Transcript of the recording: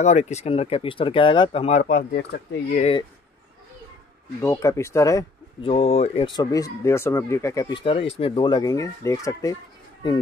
और एक इसके अंदर कैपेसिटर क्या आएगा। तो हमारे पास देख सकते हैं ये दो कैपेसिटर है जो 120 150 MFD का कैपेसिटर है, इसमें दो लगेंगे, देख सकते हैं। इन।